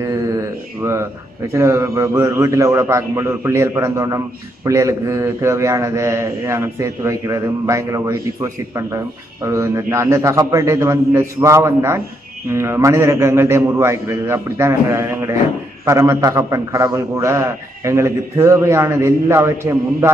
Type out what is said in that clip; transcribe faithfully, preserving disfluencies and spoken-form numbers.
வ- சில வீட்டில் கூட பார்க்கும்போது ஒரு பிள்ளைகள் பிறந்தோன்னும் பிள்ளைகளுக்கு தேவையானதை நாங்கள் சேர்த்து வைக்கிறதும், பேங்கில் போய் டிபாசிட் பண்ணுறதும், ஒரு இந்த- அந்த தகப்பன்றது வந்து இந்த சுபாவம் தான் மனிதருக்கு எங்கள்கிட்ட உருவாக்கிறது. அப்படித்தான் எங்கள் எங்களுடைய பரம தகப்பன் கடவுள் கூட எங்களுக்கு தேவையானது எல்லாவற்றையும் உண்டா.